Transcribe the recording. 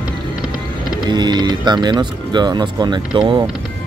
Y también nos conectó.